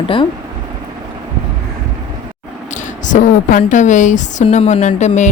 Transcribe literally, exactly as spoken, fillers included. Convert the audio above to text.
So పంట వేయిస్తున్నాం అని అంటే మెయిన్.